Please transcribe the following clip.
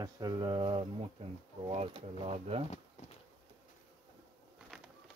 Să-l mut într-o altă ladă.